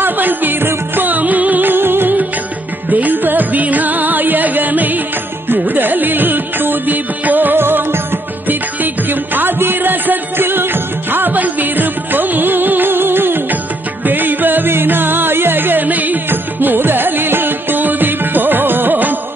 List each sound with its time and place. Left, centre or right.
0.0 s music: right